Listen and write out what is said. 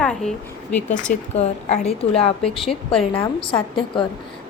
आहे. विकसित कर आणि तुला अपेक्षित परिणाम साध्य कर.